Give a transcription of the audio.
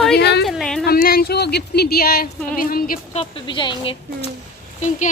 हमने अंशु को गिफ्ट नहीं दिया है, अभी हम गिफ्ट शॉप पे भी जाएंगे क्योंकि।